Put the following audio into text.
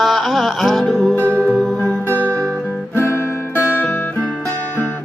ดู